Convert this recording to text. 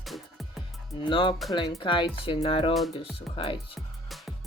No, klękajcie narody, słuchajcie.